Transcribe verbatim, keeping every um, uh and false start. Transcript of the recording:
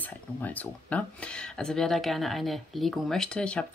Halt nun mal so. Ne? Also wer da gerne eine Legung möchte, ich habe